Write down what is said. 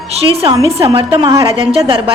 श्री स्वामी समर्थ महाराजांच्या दरबार.